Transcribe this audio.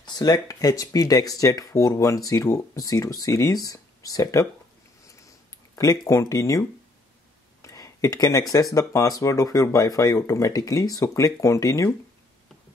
Select HP DeskJet 4100 series setup. Click continue. It can access the password of your Wi-Fi automatically, so click continue.